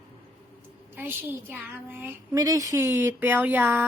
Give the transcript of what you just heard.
จะฉีดยาไหม ไม่ได้ฉีดไปเอายา